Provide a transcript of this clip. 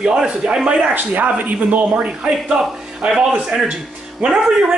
Be honest with you, I might actually have it even though I'm already hyped up. I have all this energy. Whenever you're